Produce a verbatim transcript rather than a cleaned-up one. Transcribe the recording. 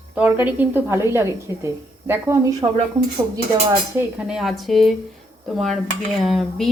তরকারি কিন্তু ভালোই লাগে খেতে। দেখো আমি সব রকম সবজি দেওয়া আছে, এখানে আছে তোমার বিট।